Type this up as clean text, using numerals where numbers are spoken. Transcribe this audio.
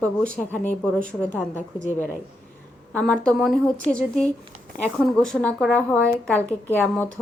পাবো সেখানেই বড়সড় ধান্দা খুঁজে বেড়াই। আমার তো মনে হচ্ছে যদি এখন ঘোষণা করা হয় কালকে কেয়ামত।